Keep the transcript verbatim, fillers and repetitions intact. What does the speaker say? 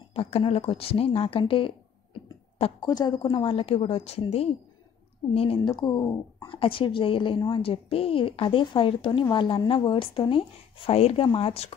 పక్కన వాళ్ళకి వచ్చినాయి, నాకంటే తక్కువ చదువుకున్న వాళ్ళకి కూడా వచ్చింది, నేను ఎందుకు అచీవ్ చేయలేను అని చెప్పి అదే ఫైర్తోని వాళ్ళు అన్న వర్డ్స్తోని ఫైర్గా మార్చుకు.